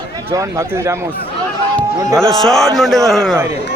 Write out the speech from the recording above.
জন versus Ramos. ভালো shot, Nonte দা হলো না। বাইরে।